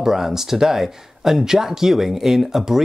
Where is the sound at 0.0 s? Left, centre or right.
Centre.